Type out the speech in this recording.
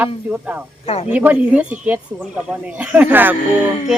จุดเอา ค่ะ ดีบ่ดีคือสิ70ก็บ่แน่ ค่ะปู